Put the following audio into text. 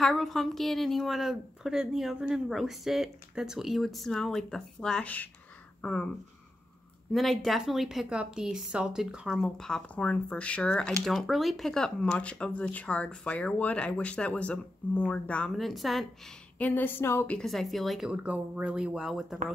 Carve a pumpkin and you want to put it in the oven and roast it, that's what you would smell like, the flesh. And then I definitely pick up the salted caramel popcorn for sure. I don't really pick up much of the charred firewood. I wish that was a more dominant scent in this note because I feel like it would go really well with the